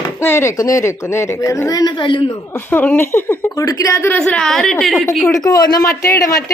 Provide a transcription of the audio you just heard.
നേരേക്ക് നേരേക്ക് നേരേക്ക്. വെറുതെ തന്നെ തല്ലുന്നു. ഉണ്ണി. കൊടുക്കില്ലാത്ത ഡ്രസ്സിൽ ആരിട്ട്? കുടുക്ക് പോകുന്ന മറ്റേ.